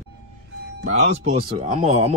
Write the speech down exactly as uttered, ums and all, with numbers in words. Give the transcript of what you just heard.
Bro, I was supposed to. I'm a, I'm a.